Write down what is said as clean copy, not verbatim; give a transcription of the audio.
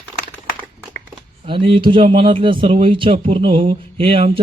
आणि तुझ्या मनातल्या सर्व इच्छा पूर्ण हो हे आमच्या.